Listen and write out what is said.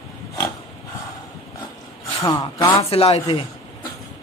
हाँ, कहाँ से लाए थे?